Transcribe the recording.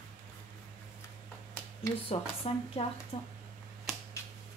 Je sors 5 cartes.